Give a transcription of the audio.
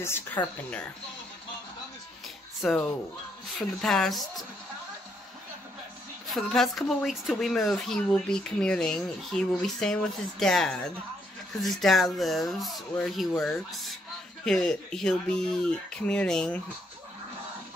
Carpenter. So for the past couple of weeks till we move, he will be commuting. He will be staying with his dad, because his dad lives where he works. He'll be commuting.